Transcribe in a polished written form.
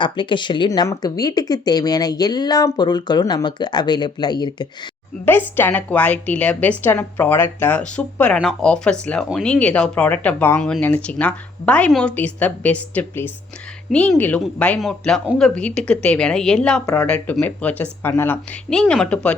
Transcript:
அப்ளிகேஷன்லையும் நமக்கு வீட்டுக்கு தேவையான எல்லா பொருட்களும் நமக்கு அவைலபிளாக இருக்குது. பெஸ்ட்டான குவாலிட்டியில், பெஸ்ட்டான ப்ராடக்டில், சூப்பரான ஆஃபர்ஸில் நீங்கள் ஏதாவது ப்ராடக்டை வாங்கணும்னு நினச்சிங்கன்னா, BuyMote is the best place. நீங்களும் பைமோட்டில் உங்கள் வீட்டுக்கு தேவையான எல்லா ப்ராடக்ட்டுமே பர்ச்சேஸ் பண்ணலாம். நீங்கள் மட்டும்.